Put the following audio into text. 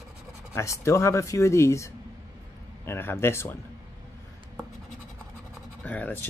I still have a few of these, and I have this one. All right, let's